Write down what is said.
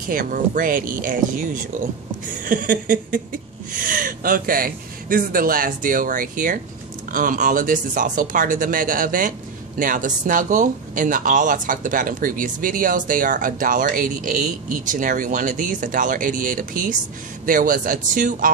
Camera ready as usual. Okay, this is the last deal right here. All of this is also part of the mega event. Now the Snuggle and the All I talked about in previous videos, they are $1.88 each and every one of these, $1.88 a piece. There was a 2